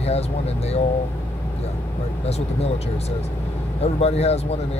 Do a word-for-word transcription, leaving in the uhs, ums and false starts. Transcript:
Has one and they all, yeah, right. That's what the military says. Everybody has one and they